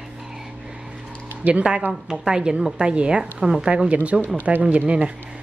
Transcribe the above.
Vịn tay con, một tay vịn, một tay vẽ. Con một tay con vịn xuống, một tay con vịn đây nè.